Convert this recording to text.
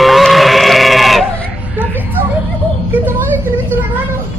¿Lo has visto? ¡Que te va! Que le he visto la mano.